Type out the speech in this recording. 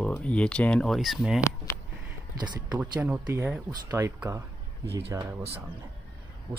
ये चेन और इसमें जैसे टो चेन होती है उस टाइप का ये जा रहा है वो सामने।